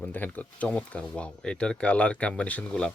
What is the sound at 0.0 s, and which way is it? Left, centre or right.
Speech, left.